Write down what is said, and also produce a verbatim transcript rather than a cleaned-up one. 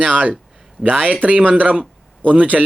ആൾ ഗായത്രി മന്ത്രം ഒന്ന് ചൊല്ലാൻ.